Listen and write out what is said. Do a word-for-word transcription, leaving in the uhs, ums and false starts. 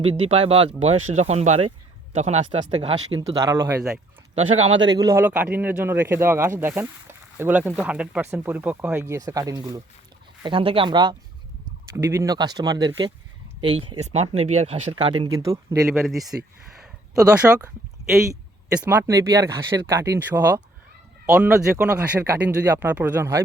বৃদ্ধি পায় বা বয়স যখন বাড়ে তখন আস্তে আস্তে ঘাস কিন্তু ধারালো হয়ে যায়। দর্শক, আমাদের এগুলো হলো কাটিনের জন্য রেখে দেওয়া ঘাস। দেখেন, এগুলো কিন্তু হান্ড্রেড পার্সেন্ট পরিপক্ক হয়ে গিয়েছে কাটিনগুলো। এখান থেকে আমরা বিভিন্ন কাস্টমারদেরকে এই স্মার্ট নেপিয়ার ঘাসের কাটিন কিন্তু ডেলিভারি দিচ্ছি। তো দর্শক, এই স্মার্ট নেপিয়ার ঘাসের কাটিন সহ অন্য যে কোনো ঘাসের কাটিন যদি আপনার প্রয়োজন হয়।